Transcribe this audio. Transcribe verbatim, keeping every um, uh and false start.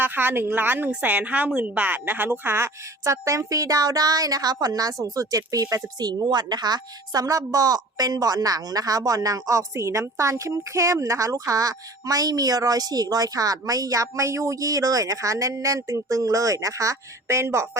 ราคาหนึ่งล้านหนึ่งแสนห้าหมื่นบาทนะคะ ลูกค้าจัดเต็มฟรีดาวน์ได้นะคะ ผ่อนนานสูงสุด เจ็ด ปี แปดสิบสี่ งวดนะคะสำหรับเบาะเป็นเบาะหนังนะคะ เบาะหนังออกสีน้ำตาลเข้มๆนะคะ ลูกค้าไม่มีรอยฉีกรอยขาดไม่ยับไม่ยู่ยี่เลยนะคะ แน่นๆ ตึงๆเลยนะคะ เป็นเบาะไฟ